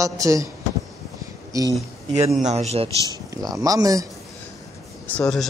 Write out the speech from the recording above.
Taty i jedna rzecz dla mamy. Sorry, że